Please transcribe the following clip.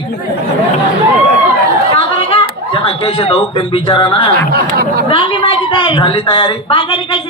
का बरं का? त्यांना केश येतो उपटेन बिचारा ना. झाली माझी तयारी. झाली तयारी. बाजारी कशी?